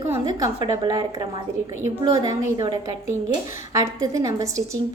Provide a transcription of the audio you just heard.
வந்து கம்ஃபர்டபுளாக இருக்கிற மாதிரி இருக்கும். இவ்வளோ தாங்க இதோட கட்டிங்கு. அடுத்தது நம்ம ஸ்டிச்சிங்.